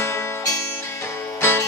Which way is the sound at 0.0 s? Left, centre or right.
Left.